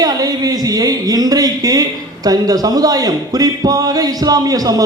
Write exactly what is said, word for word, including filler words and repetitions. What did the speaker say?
அலைபேசியை இன்றைக்கு இந்த சமுதாயம், குறிப்பாக இஸ்லாமிய சமுதாயம்.